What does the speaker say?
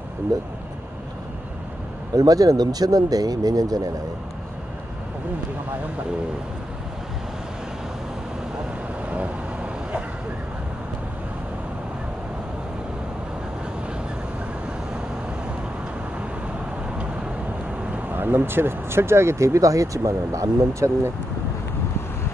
얼마 전에 넘쳤는데, 몇 년 전에는. 그럼 비가 많이 온다. 안 넘치네. 철저하게 대비도 하겠지만 안 넘쳤네.